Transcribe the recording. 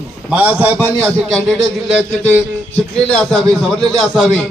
बाळासाहेबांनी असे कॅन्डिडेट दिले आहेत की ते शिकलेले असावे, सवरलेले असावे.